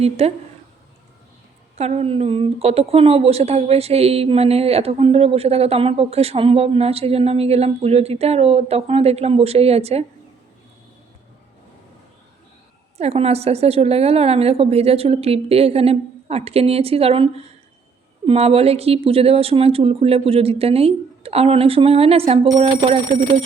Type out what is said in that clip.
দিতে, কারণ কতক্ষণ ও বসে থাকবে, সেই মানে এতক্ষণ ধরে বসে থাকা তো আমার পক্ষে সম্ভব না। সেই জন্য আমি গেলাম পুজো দিতে, আর ও তখনও দেখলাম বসেই আছে। এখন আস্তে আস্তে চলে গেল। আর আমি দেখো ভেজা চুল ক্লিপ দিয়ে এখানে আটকে নিয়েছি, কারণ মা বলে কি পুজো দেওয়ার সময় চুল খুলে পুজো দিতে নেই। আর অনেক সময় হয় না শ্যাম্পু করার পর একটা দুটো।